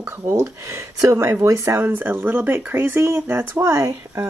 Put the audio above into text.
Cold, so if my voice sounds a little bit crazy, that's why.